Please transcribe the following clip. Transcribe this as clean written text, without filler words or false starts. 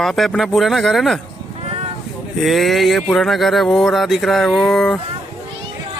वहाँ पे अपना पुराना घर है ना, ये पुराना घर है, वो रहा दिख रहा है वो।